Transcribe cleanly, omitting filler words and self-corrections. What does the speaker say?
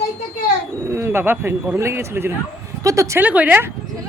বাবা, গরম লেগে গেছিলো যে। কই তোর ছেলে কই রে?